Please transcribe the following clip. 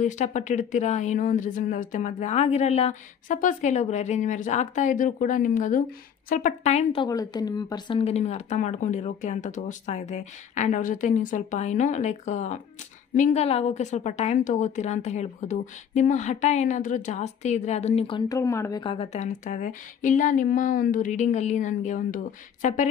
ಇಷ್ಟಪಟ್ಟಿರ್ತೀರಾ, ಏನೋ ಒಂದು ರೀಸನ್ ಅವ್ರ ಜೊತೆ ಮದುವೆ ಆಗಿರಲ್ಲ. ಸಪೋಸ್ ಕೆಲವೊಬ್ರು ಅರೇಂಜ್ ಮ್ಯಾರೇಜ್ ಆಗ್ತಾಯಿದ್ರು ಕೂಡ ನಿಮ್ಗದು ಸ್ವಲ್ಪ ಟೈಮ್ ತೊಗೊಳುತ್ತೆ ನಿಮ್ಮ ಪರ್ಸನ್ಗೆ ನಿಮ್ಗೆ ಅರ್ಥ ಮಾಡ್ಕೊಂಡಿರೋಕೆ ಅಂತ ತೋರಿಸ್ತಾ ಇದೆ. ಆ್ಯಂಡ್ ಅವ್ರ ಜೊತೆ ನೀವು ಸ್ವಲ್ಪ ಏನೋ ಲೈಕ್ ಮಿಂಗಲ್ ಆಗೋಕ್ಕೆ ಸ್ವಲ್ಪ ಟೈಮ್ ತೊಗೋತೀರಾ ಅಂತ ಹೇಳ್ಬೋದು. ನಿಮ್ಮ ಹಠ ಏನಾದರೂ ಜಾಸ್ತಿ ಇದ್ದರೆ ಅದನ್ನು ನೀವು ಕಂಟ್ರೋಲ್ ಮಾಡಬೇಕಾಗತ್ತೆ ಅನ್ನಿಸ್ತಾ ಇದೆ. ಇಲ್ಲ ನಿಮ್ಮ ಒಂದು ರೀಡಿಂಗಲ್ಲಿ ನನಗೆ ಒಂದು ಸೆಪರೇಟ್.